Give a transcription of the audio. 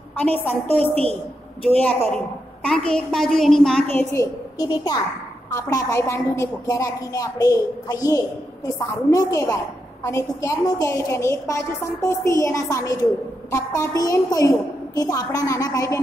અને સંતોષથી જોયા કર્યું, કારણ કે એક બાજુ એની મા કહે છે કે બેટા, આપણા ભાઈ ભાંડુને ભૂખ્યા રાખીને આપણે ખાઈએ તો સારું ન કહેવાય અને તું ક્યારનો ગયો છે? અને એક બાજુ સંતોષથી એના સામે જોયું, ઠપકારથી એમ કહ્યું કે આપણા નાના ભાઈ બહેન.